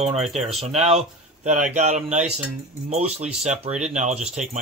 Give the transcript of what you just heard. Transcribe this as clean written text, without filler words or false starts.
Going right there. So now that I got them nice and mostly separated, now I'll just take my